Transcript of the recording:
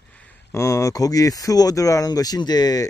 거기 스워드라는 것이 이제